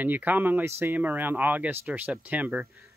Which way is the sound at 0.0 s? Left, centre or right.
Right.